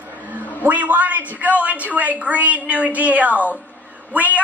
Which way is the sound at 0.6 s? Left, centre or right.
Right.